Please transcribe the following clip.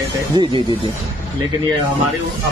थे। जी जी जी जी। लेकिन ये हमारी।